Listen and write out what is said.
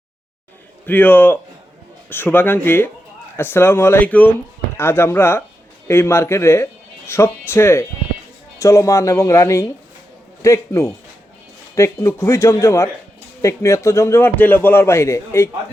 প্রিয় শুভাকাঙ্ক্ষী, আসসালামু আলাইকুম। আজ আমরা এই মার্কেটে সবচেয়ে চলমান এবং রানিং টেকনো খুবই জমজমাট। টেকনো এত জমজমাট জেলে বলার বাইরে। এই।